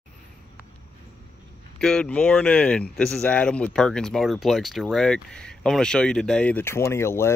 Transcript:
Good morning. This is Adam with Perkins Motorplex Direct. I'm going to show you today the 2011